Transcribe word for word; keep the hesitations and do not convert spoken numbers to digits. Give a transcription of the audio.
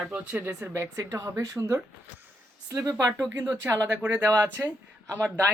তারপর হচ্ছে ড্রেসের ব্যাক সাইডটা হবে সুন্দর, স্লিভের পার্টটাও কিন্তু হচ্ছে আলাদা করে দেওয়া আছে। আমার।